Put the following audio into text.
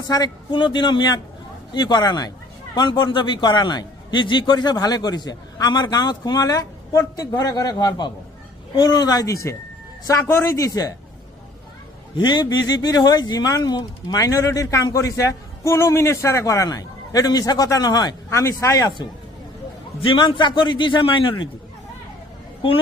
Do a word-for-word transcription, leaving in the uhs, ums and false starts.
ছাৰে কোনোদিনো মিয়াক ই কৰা নাই, পণ পঞ্জবী কৰা নাই। সি যি কৰিছে ভালে কৰিছে। আমাৰ গাঁৱত সোমালে প্ৰত্যেক ঘৰে ঘৰে ঘৰ পাব, অৰুণোদয় দিছে, চাকৰি দিছে। সি বিজেপিৰ হৈ যিমান মাইনৰিটিৰ কাম কৰিছে কোনো মিনিষ্টাৰে কৰা নাই। এইটো মিছা কথা নহয়, আমি চাই আছো। যিমান চাকৰি দিছে মাইনৰিটি কোনো।